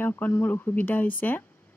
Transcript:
অকণ মোৰ অসুবিধা হৈছে।